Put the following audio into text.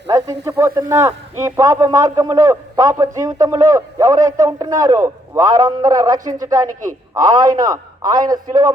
నశించిపోతున్న ఈ పాప మార్గములో, పాప జీవితములో ఎవరైతే ఉంటున్నారో వారందరూ రక్షించటానికి ఆయన సిలువ.